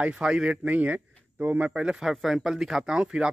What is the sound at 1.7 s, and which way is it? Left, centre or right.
Speech, centre.